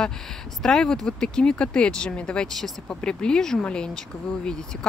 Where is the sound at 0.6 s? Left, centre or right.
Centre.